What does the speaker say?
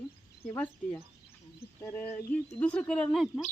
हे बसते या. तर घे, दुसरं कलर नाहीत ना?